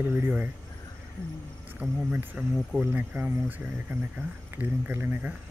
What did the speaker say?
Video है। उसका movement, मुंह खोलने का, मुंह से ये करने का, क्लीनिंग कर लेने का।